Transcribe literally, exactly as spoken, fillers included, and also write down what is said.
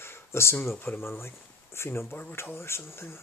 Assume they'll put him on like phenobarbital or something.